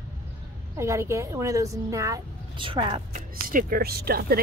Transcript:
I gotta get one of those gnat trap sticker stuff that I